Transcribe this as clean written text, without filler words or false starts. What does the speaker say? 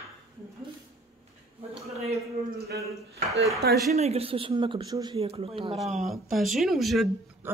هادوك اللي غياكلوا الطاجين غيجلسوا تماك بجوج ياكلوا الطاجين. راه الطاجين وجد.